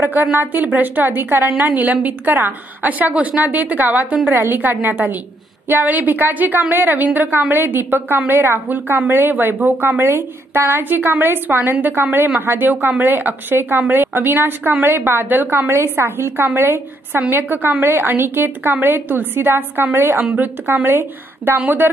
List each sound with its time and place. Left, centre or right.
0.0 s a woman's voice: right
4.3 s a woman's voice: right
4.6 s a woman's voice: right
15.7 s a woman's voice: right